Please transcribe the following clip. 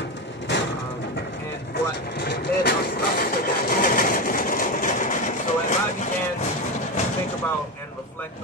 And what led us up to that moment. So as I began to think about and reflect